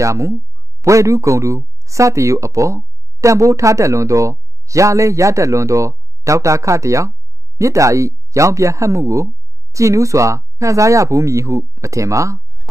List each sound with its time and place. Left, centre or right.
0.0 s speech: right